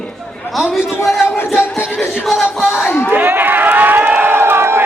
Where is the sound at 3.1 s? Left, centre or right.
Right.